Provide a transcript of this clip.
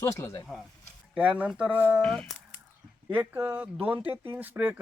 शोषलं जाईल. हा. त्यानंतर एक 2 ते 3 स्प्रे.